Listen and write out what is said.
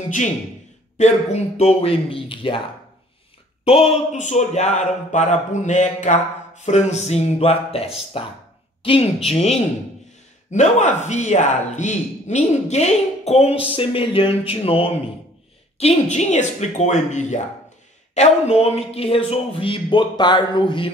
Quindim? Perguntou Emília. Todos olharam para a boneca, franzindo a testa. Quindim? Não havia ali ninguém com semelhante nome. Quindim, explicou Emília, é o nome que resolvi botar no